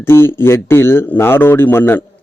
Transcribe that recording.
8இல் Nadodi Mannan.